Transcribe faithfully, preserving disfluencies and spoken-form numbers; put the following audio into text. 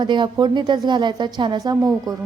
ह्या फोडणीतच घालायचा, छान असा मऊ करून.